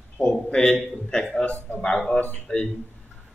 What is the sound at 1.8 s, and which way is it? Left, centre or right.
Speech, centre.